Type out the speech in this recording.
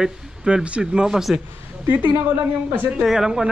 12 seed mga paps eh. Titingnan ko lang yung cassette eh. Alam ko na.